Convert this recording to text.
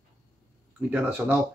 O Internacional.